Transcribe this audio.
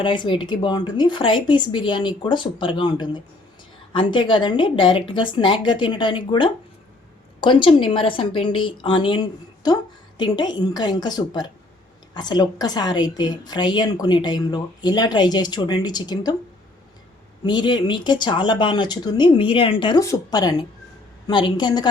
Rice వేటికి బాగుంటుంది. Fry piece బిర్యానీకి కూడా సూపర్గా ఉంటుంది. అంతేకాదండి, డైరెక్ట్గా స్నాక్గా తినడానికి కూడా కొంచెం నిమ్మరసం పిండి ఆనియన్తో తింటే ఇంకా ఇంకా సూపర్. అసలు ఒక్కసారి అయితే ఫ్రై అనుకునే టైంలో ఇలా ట్రై చేసి చూడండి చికెన్తో, మీకే చాలా బాగా నచ్చుతుంది. మీరే అంటారు సూపర్ అని. మరి ఇంకెందుకు.